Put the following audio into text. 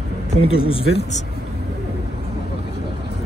Pont de Roosevelt.